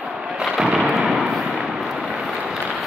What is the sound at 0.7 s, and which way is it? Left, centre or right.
Gunshot, centre.